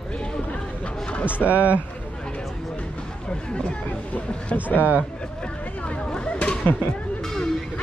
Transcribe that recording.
Basta. Basta.